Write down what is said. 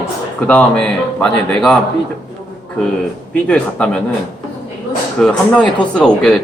그 다음에 만약에 내가 B조에 갔다면은 그 한 명의 토스가 오게 될.